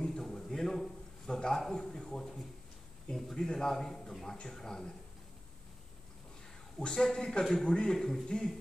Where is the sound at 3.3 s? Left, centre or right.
Centre.